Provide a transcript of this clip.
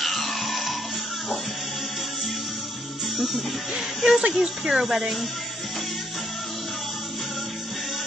It was like he's pirouetting.